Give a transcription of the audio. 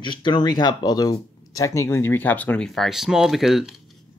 Just going to recap, although technically the recap is going to be very small because